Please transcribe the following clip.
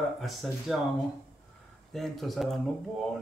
Assaggiamo, dentro saranno buoni.